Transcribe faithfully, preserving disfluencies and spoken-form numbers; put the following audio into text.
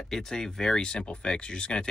It's a very simple fix. You're just gonna take